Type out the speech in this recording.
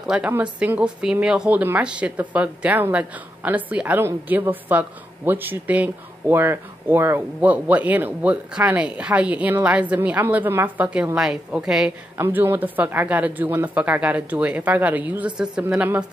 Like, I'm a single female holding my shit the fuck down. Like, honestly, I don't give a fuck what you think or what kind of how you analyzing me. I'm living my fucking life, okay? I'm doing what the fuck I gotta do when the fuck I gotta do it. If I gotta use a system, then I'm gonna